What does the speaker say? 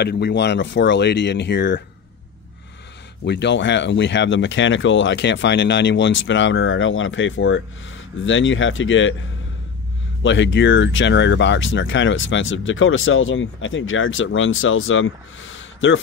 We wanted a 4L80 in here. We don't have, and we have the mechanical. I can't find a 91 speedometer. I don't want to pay for it. Then you have to get like a gear generator box, and they're kind of expensive. Dakota sells them. I think Jags That Run sells them. They're